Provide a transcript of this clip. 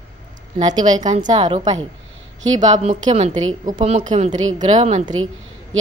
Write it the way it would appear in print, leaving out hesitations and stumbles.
नातेवाईकांचा आरोप आहे. ही बाब मुख्यमंत्री, उपमुख्यमंत्री, गृहमंत्री.